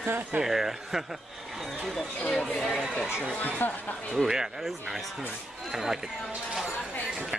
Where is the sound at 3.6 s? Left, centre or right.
Left.